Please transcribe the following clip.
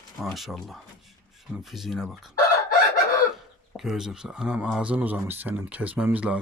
Maşallah. Şunun fiziğine bakın. Göz yapısı. Anam ağzın uzamış senin. Kesmemiz lazım.